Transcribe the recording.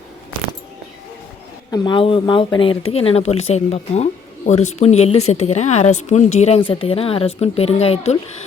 மாவு பிணையிறதுக்கு என்னென்ன பொருள் சேர்க்கணும்னு பார்ப்போம். ஒரு ஸ்பூன் எள்ளு சேர்த்துக்கிறேன், அரை ஸ்பூன் ஜீரகம் சேர்த்துக்கிறேன், அரை ஸ்பூன் பெருங்காயத்தூள்,